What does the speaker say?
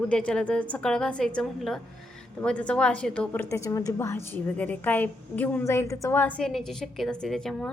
उद्याच्याला जर सकाळ घासायचं म्हटलं तर मग त्याचा वास येतो, परत त्याच्यामध्ये भाजी वगैरे काय घेऊन जाईल त्याचा वास येण्याची शक्यता असते, त्याच्यामुळं.